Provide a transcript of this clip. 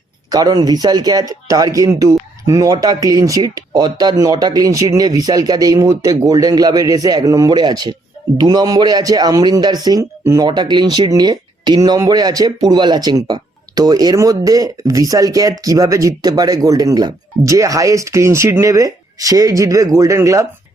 কারণ বিশাল ক্যাথ তার কিন্তু 9টা ক্লিন শিট, অর্থাৎ 9টা ক্লিন শিট নিয়ে বিশাল ক্যাথ এই মুহূর্তে গোল্ডেন গ্লাভের রেসে 1 নম্বরে আছে। 2 নম্বরে আছে অমরিন্দার সিং 9টা ক্লিন শিট নিয়ে, 3 নম্বরে আছে পূর্বা লাচেংপা। তো এর মধ্যে বিশাল ক্যাথ কিভাবে জিততে পারে গোল্ডেন গ্লাভ? যে highest clean sheet নেবে সে জিতবে গোল্ডেন গ্লাভ।